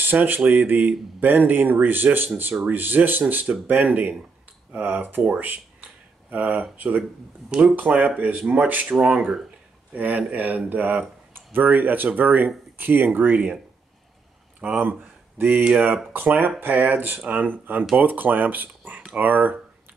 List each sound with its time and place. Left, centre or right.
0.0 s speech: right
7.8 s speech: right
8.9 s speech: centre
9.9 s speech: right
14.6 s speech: right